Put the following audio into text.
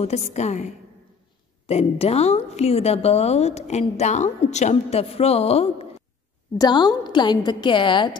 The sky. Then down flew the bird and down jumped the frog. Down climbed the cat.